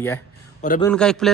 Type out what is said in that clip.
है। और अभी उनका एक प्लेयर।